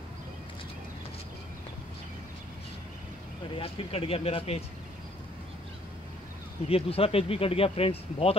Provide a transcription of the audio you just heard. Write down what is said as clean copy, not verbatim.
अरे यार फिर कट गया मेरा पेज, ये दूसरा पेज भी कट गया फ्रेंड्स। बहुत।